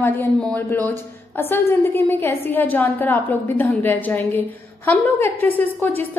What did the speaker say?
वाली अनमोल बलोच असल जिंदगी में कैसी है जानकर आप लोग भी दंग रह जाएंगे। हम लोग एक्ट्रेसेस को जिस